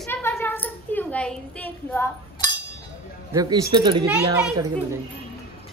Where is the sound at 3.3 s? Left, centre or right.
Centre.